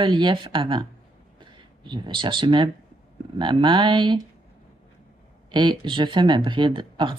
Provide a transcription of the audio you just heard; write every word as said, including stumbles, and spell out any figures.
Relief avant. Je vais chercher ma, ma maille et je fais ma bride ordinaire.